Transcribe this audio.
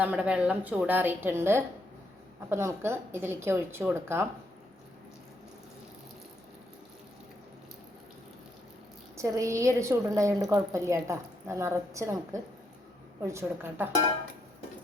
നമ്മുടെ വെള്ളം ചൂടാറിയിട്ടുണ്ട്. അപ്പോൾ നമുക്ക് ഇതിലേക്ക് ഒഴിച്ചു കൊടുക്കാം. ചെറിയൊരു ചൂടുണ്ടായതുകൊണ്ട് കുഴപ്പമില്ല കേട്ടോ. നിറച്ച് നമുക്ക് ഒഴിച്ചു കൊടുക്കാം കേട്ടോ.